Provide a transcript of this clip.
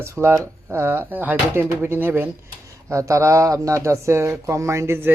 Solar hybrid MPPT নেবেন, তারা আপনার যাচ্ছে কম মাইন্ডের যে।